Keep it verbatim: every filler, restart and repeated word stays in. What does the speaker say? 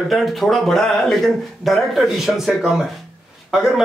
Resultant थोड़ा बड़ा है लेकिन डायरेक्ट एडिशन से कम है। अगर मैं।